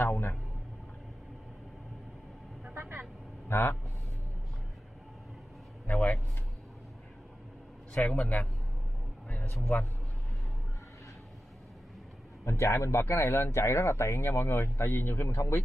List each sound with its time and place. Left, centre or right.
2.7 s vehicle: right
3.4 s speech: left
5.9 s a sound: left
7.9 s a man's voice: centre
9.7 s a man's voice: left
12.4 s speech: left